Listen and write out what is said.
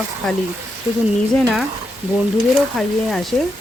খালি শুধু নিজে না, বন্ধুদেরও খাইয়ে আসে।